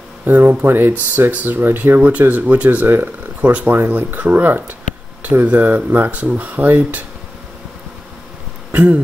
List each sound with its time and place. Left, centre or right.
0.3 s speech: right
8.7 s insect: right